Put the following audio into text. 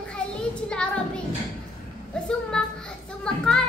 الخليج العربي. ثم قال.